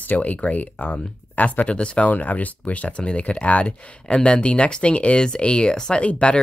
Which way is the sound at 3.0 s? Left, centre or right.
Left.